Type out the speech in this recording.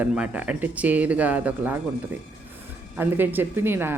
అనమాట. అంటే చేదుగా అదొకలాగా ఉంటుంది. అందుకని చెప్పి నేను.